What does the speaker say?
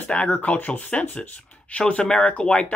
Agricultural Census shows America wiped